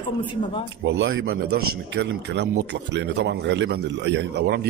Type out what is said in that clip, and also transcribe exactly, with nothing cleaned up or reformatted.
الأم فيما بعد؟ والله ما نقدرش نتكلم كلام مطلق، لأن طبعا غالبا يعني الأورام دي.